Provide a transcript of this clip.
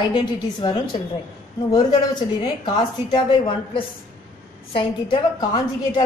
Identities வரும்னு சொல்கிறேன். இன்னும் ஒரு தடவை சொல்லிடுறேன். Cos theta by 1 plus sine தீட்டாவை காஞ்சுகேட்டால்.